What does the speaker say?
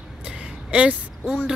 Es un